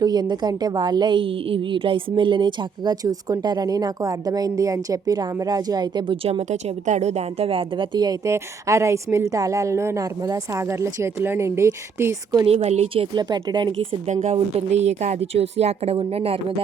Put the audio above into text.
ఎందుకంటే వాళ్ళే ఈ రైస్ మిల్లుని చక్కగా చూసుకుంటారని నాకు అర్థమైంది అని చెప్పి రామరాజు అయితే బుజ్జమ్మతో చెబుతాడు. దాంతో వేదవతి అయితే ఆ రైస్ మిల్ తాళాలను నర్మదా సాగర్ల చేతిలో నుండి తీసుకుని వల్లి చేతిలో పెట్టడానికి సిద్ధంగా ఉంటుంది. ఇక అది చూసి అక్కడ ఉన్న నర్మదా.